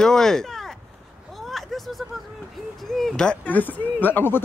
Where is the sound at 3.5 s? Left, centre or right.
Left.